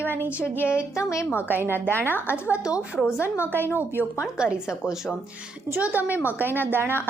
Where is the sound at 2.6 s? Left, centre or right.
Centre.